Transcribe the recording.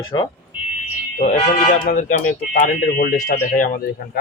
তো এখন যদি আপনাদেরকে আমি একটু কারেন্টের ভোল্টেজটা দেখাই আমাদের এখানকার।